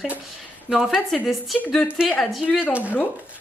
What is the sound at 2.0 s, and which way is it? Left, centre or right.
Speech, centre.